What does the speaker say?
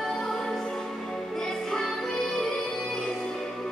That's how it is.